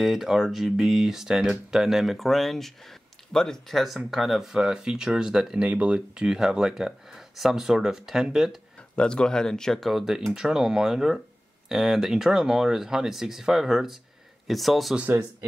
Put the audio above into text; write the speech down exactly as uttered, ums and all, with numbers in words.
R G B, standard dynamic range, but it has some kind of uh, features that enable it to have like a some sort of ten bit. Let's go ahead and check out the internal monitor, and the internal monitor is one hundred sixty-five hertz. It also says